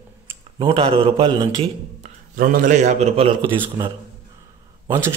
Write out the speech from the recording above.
160 రూపాయల నుంచి 250 రూపాయల వరకు తీసుకున్నారు. 160.